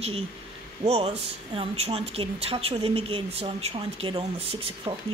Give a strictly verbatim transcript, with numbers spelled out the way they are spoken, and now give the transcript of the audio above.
Was, and I'm trying to get in touch with him again, so I'm trying to get on the six o'clock.